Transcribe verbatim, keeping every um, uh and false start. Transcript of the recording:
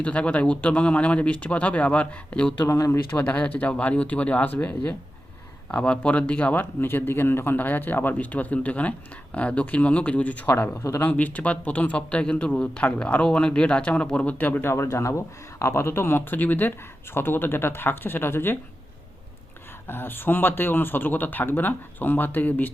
থাকবে, তাই উত্তরবঙ্গে মাঝে মাঝে বৃষ্টিপাত হবে। আবার এই যে উত্তরবঙ্গে বৃষ্টিপাত দেখা যাচ্ছে, যা ভারী অতি ভারী আসবে, এই যে আবার পরের দিকে আবার নিচের দিকে যখন দেখা যাচ্ছে আবার বৃষ্টিপাত কিন্তু এখানে দক্ষিণবঙ্গেও কিছু কিছু ছড়াবে। সুতরাং বৃষ্টিপাত প্রথম সপ্তাহে কিন্তু থাকবে। আরও অনেক ডেট আছে, আমরা পরবর্তী আপডেটে আবার জানাবো। আপাতত মৎস্যজীবীদের সতর্কতা যেটা থাকছে সেটা হচ্ছে যে সোমবার থেকে কোনো সতর্কতা থাকবে না, সোমবার থেকে বৃষ্টি।